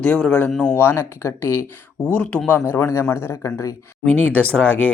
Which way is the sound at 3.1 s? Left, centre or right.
Left.